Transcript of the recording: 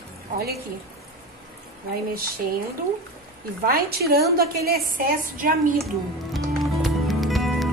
Olha aqui. Vai mexendo e vai tirando aquele excesso de amido.